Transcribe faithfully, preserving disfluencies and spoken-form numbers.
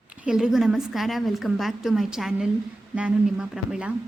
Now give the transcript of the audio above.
ಎಲ್ರಿಗೂ ನಮಸ್ಕಾರ, welcome back to my channel. ನಾನು ನಿಮ್ಮ ಪ್ರಮೀಳಾ.